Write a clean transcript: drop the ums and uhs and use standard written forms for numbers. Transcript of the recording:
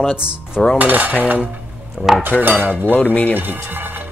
Walnuts, throw them in this pan, and we're gonna put it on a low to medium heat.